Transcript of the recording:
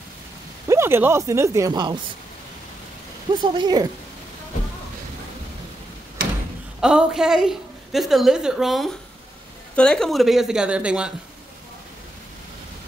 We gonna get lost in this damn house. What's over here? Okay, this the lizard room. So they can move the beds together if they want.